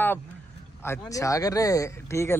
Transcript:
अच्छा कर रहे, ठीक है।